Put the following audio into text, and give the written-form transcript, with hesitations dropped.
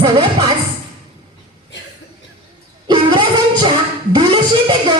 जवळपास इंग्रजांच्या 150 ते